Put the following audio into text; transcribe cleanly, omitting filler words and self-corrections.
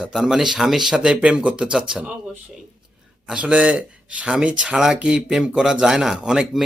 তার মানে স্বামীর সাথে প্রেম করতে চাচ্ছেন? অবশ্যই। আসলে স্বামী ছাড়া কি প্রেম করা যায় না? অনেক মেয়ে।